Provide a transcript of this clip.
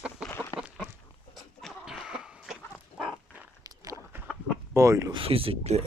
Boylu, fizikli,